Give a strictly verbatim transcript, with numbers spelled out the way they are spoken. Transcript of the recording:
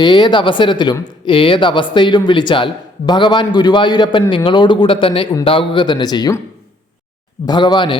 ഏതവസരത്തിലും ഏതവസ്ഥയിലും വിളിച്ചാൽ ഭഗവാൻ ഗുരുവായൂരപ്പൻ നിങ്ങളോടുകൂടെ തന്നെ ഉണ്ടാകുക തന്നെ ചെയ്യും. ഭഗവാന്.